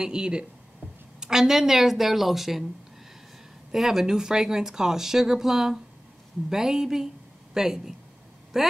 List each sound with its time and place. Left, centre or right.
0.0 s speech: centre
3.7 s speech: centre